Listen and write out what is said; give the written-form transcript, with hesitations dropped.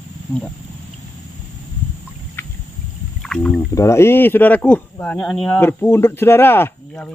Enggak. Saudara, ih saudaraku. Banyak nih ya. Berpundut saudara. Iya.